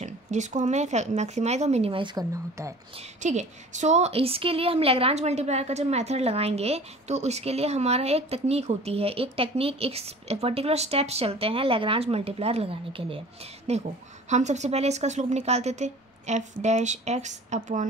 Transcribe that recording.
जिसको हमें मैक्सिमाइज और मिनिमाइज करना होता है, ठीक है। सो इसके लिए हम लैग्रांज मल्टीप्लायर का जब मेथड लगाएंगे तो इसके लिए हमारा एक तकनीक होती है, एक टेक्निक, एक पर्टिकुलर स्टेप्स चलते हैं लैग्रांज मल्टीप्लायर लगाने के लिए। देखो, हम सबसे पहले इसका स्लोप निकालते थे, f dash x upon।